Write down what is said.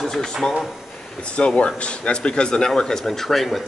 Are small, it still works. That's because the network has been trained with